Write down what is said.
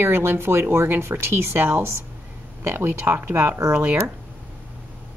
Lymphoid organ for T cells that we talked about earlier.